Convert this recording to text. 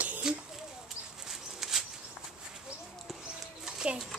Okay.